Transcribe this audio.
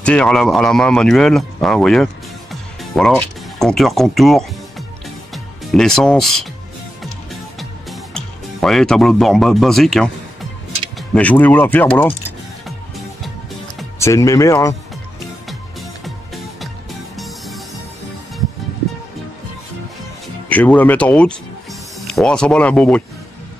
Terre à la main manuelle, hein, vous voyez. Voilà, compteur, contour, l'essence. Vous voyez, tableau de bord basique, hein. Mais je voulais vous la faire, voilà. C'est une mémère, hein. Je vais vous la mettre en route. Oh, ça va là, un beau bruit.